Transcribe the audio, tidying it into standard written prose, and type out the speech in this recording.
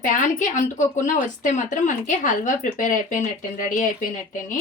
ప్యాన్కి అంటుకోకుండా వస్తే మాత్రం మనకి హల్వా ప్రిపేర్ అయిపోయినట్టే, రెడీ అయిపోయినట్టేని.